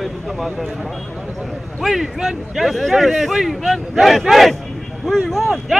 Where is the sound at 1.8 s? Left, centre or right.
Centre.